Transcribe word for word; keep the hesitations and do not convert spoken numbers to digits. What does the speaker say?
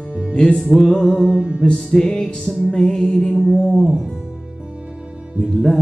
In this world, mistakes are made in war. We